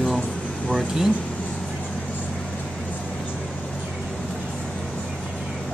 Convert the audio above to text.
Working.